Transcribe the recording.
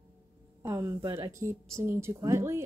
But I keep singing too quietly.